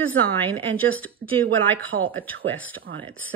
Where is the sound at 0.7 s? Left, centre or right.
Centre.